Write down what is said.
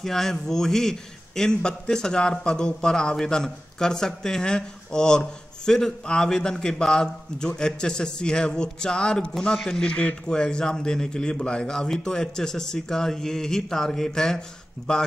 किया है वो ही इन 32,000 पदों पर आवेदन कर सकते हैं। और फिर आवेदन के बाद जो HSSC है वो 4 गुना कैंडिडेट को एग्जाम देने के लिए बुलाएगा। अभी तो HSSC का ये ही टारगेट है।